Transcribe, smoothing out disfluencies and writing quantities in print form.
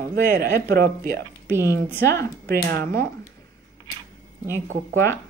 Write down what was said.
Vera e propria pinza, apriamo, ecco qua.